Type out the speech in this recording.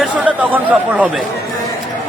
উদ্দেশ্যটা তখন সফল হবে।